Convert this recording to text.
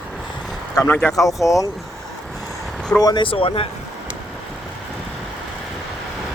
กำลังจะเข้าโค้ง ครัวในสวนฮะ